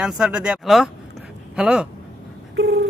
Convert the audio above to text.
অ্যান্সারটা দেয়া। Hello hello.